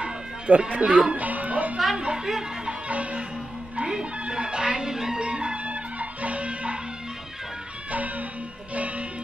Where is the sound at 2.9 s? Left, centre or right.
Right.